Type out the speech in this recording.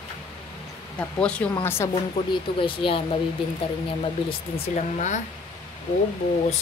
Tapos yung mga sabon ko dito guys, yan, mabibenta rin yan. Mabilis din silang maubos.